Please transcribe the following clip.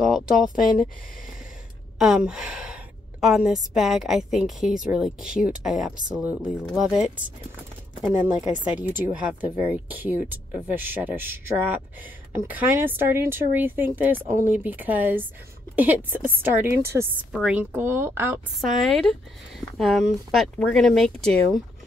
Dolphin on this bag. I think he's really cute. I absolutely love it. And then, like I said, you do have the very cute vachetta strap. I'm kind of starting to rethink this only because it's starting to sprinkle outside, but we're gonna make do.